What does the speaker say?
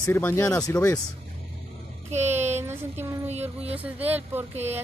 Decir mañana si lo ves. Que nos sentimos muy orgullosos de él porque.